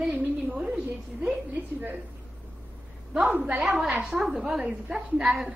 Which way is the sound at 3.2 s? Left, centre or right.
Right.